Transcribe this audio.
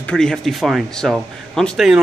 Pretty hefty fine. So I'm staying